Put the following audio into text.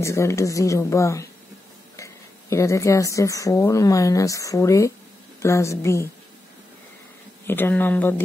Equal to 0 বা এটা থেকে আসছে 4 minus 4a plus b। এটার নাম্বার।